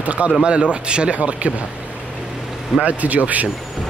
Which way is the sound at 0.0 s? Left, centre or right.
Right.